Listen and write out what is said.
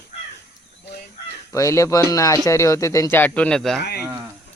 पहिले पण आचार्य होते, त्यांची आठवण येतात.